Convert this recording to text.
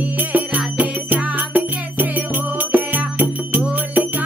ये राधे श्याम कैसे हो गया। गोल।